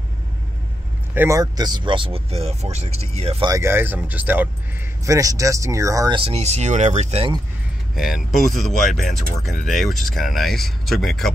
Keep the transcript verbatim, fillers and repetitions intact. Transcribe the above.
Hey Mark, this is Russell with the four sixty E F I guys. I'm just out finishing testing your harness and E C U and everything. And both of the widebands are working today, which is kinda nice. It took me a couple